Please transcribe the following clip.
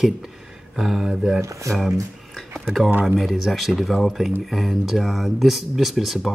Kit that a guy I met is actually developing, and this bit of